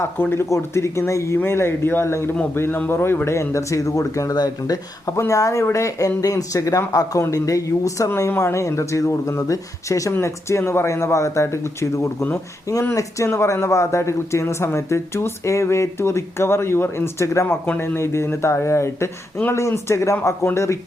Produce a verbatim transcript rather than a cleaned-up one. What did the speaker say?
അക്കൗണ്ടിൽ കൊടുത്തിരിക്കുന്ന email I deo അല്ലെങ്കിൽ മൊബൈൽ നമ്പറോ ഇവിടെ എന്റർ ചെയ്ത് കൊടുക്കേണ്ടതായിട്ടുണ്ട്. അപ്പോൾ ഞാനിവിടെ എന്റെ ഇൻസ്റ്റഗ്രാം അക്കൗണ്ടിന്റെ യൂസർ നെയിമാണ് എന്റർ ചെയ്ത് കൊടുക്കുന്നത്. ശേഷം നെക്സ്റ്റ് എന്ന് പറയുന്ന ഭാഗത്തായിട്ട് ക്ലിക്ക് ചെയ്ത് കൊടുക്കുന്നു. ഇങ്ങനെ നെക്സ്റ്റ് എന്ന് പറയുന്ന ഭാഗത്തായിട്ട് ക്ലിക്ക് ചെയ്യുന്ന സമയത്ത് "Choose a way to recover your Instagram account" എന്ന് എഴുതിയതിന് താഴെയായിട്ട് നിങ്ങളുടെ ഇൻസ്റ്റഗ്രാം അക്കൗണ്ട്.